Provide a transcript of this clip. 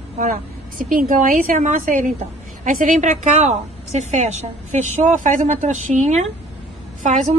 Olha lá. Esse pingão aí, você amassa ele então. Aí você vem pra cá, ó, você fecha. Fechou, faz uma trouxinha, faz uma.